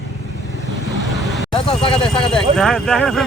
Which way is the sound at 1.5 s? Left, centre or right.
Centre.